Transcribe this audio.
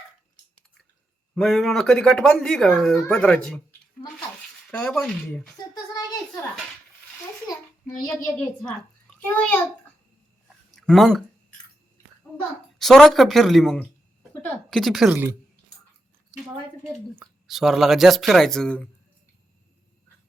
मग मला कधी गाठ बांधली का पदराची? मग काय? काय बांधली? तसं नाही घ्यायचं सुरा. एक एक घ्यायचं हा. मग स्वराज का फिरली मग? कुठं? किती फिरली? बघायचं फिरली. स्वराला का जास्त फिरायचं?